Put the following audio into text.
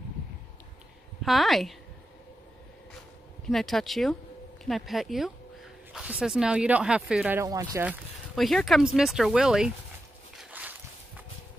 Hi. Can I touch you? Can I pet you? She says, no, you don't have food. I don't want you. Well, here comes Mr. Willie.